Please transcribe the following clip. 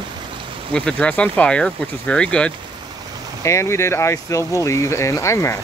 with the Dress on Fire, which was very good. And we did I Still Believe in IMAX.